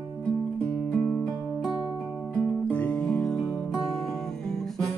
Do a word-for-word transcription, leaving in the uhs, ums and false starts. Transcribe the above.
Io mi